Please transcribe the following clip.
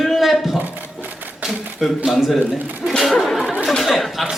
Clapper. 망설였네. Clap. 박수.